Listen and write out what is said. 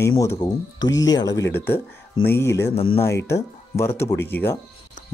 നെയ്മോദകവും തുല്യ അളവിലെടുത്ത് നെയ്യിൽ നന്നായിട്ട് വറുത്ത് പൊടിക്കുക.